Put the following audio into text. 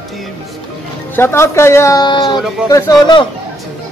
Shout out kay Chris Olo.